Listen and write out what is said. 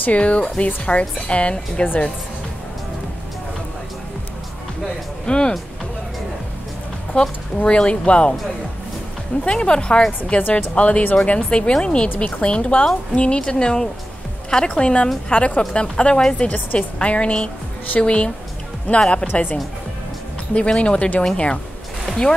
To these hearts and gizzards. Cooked really well. The thing about hearts, gizzards, all of these organs, they really need to be cleaned well. You need to know how to clean them, how to cook them. Otherwise, they just taste irony, chewy, not appetizing. They really know what they're doing here. If you're